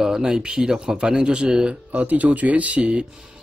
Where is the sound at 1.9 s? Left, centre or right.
Right.